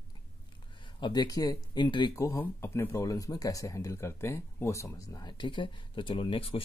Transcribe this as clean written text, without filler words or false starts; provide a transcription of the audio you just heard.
अब देखिए इन ट्रिक को हम अपने प्रॉब्लम्स में कैसे हैंडल करते हैं वो समझना है, ठीक है। तो चलो नेक्स्ट क्वेश्चन।